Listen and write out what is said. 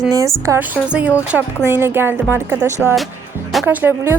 Karşınıza Yalı Çapkını ile geldim arkadaşlar. Arkadaşlar, biliyorsunuz.